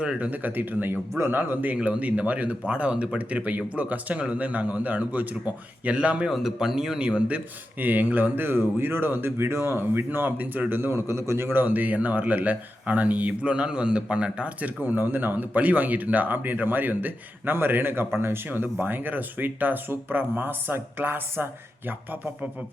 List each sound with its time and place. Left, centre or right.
0.0 s speech: right
1.7 s speech: right
6.2 s speech: centre; by 11.4 s right
11.5 s speech: right